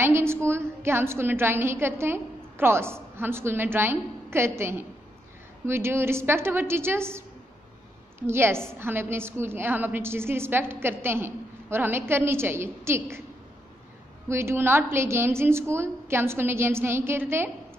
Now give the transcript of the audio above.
In school? क्या हम school में ड्राइंग नहीं करते हैं? क्रॉस। हम स्कूल में ड्राइंग करते हैं। We do respect our teachers? Yes, हम अपने टीचर्स की रिस्पेक्ट करते हैं और हमें करनी चाहिए। Tick. We do not play games in school? क्या हम स्कूल में गेम्स नहीं खेलते?